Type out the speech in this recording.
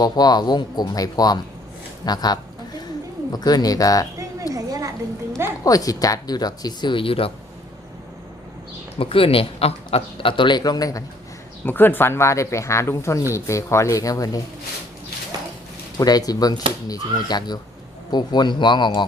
บ่พอวงกลมให้พร้อมนะครับ เมื่อคืนนี่ก็ ดึงดึงหายาละดึงดึงได้ โอ้ยสิจัดอยู่ดอกสิซื้ออยู่ดอก เมื่อคืนนี่เอาตัวเลขลงได้ไหมเมื่อคืนฝันว่าได้ไปหาลุงทนนี่ไปขอเลขนะเพิ่นเด้ผู้ใดที่เบิ่งคลิปนี่สิฮู้จักอยู่ ผู้พุ่นหัวงอกๆ